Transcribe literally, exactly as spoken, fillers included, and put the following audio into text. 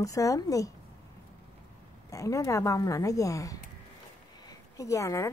Sớm đi, để nó ra bông là nó già, nó già là nó.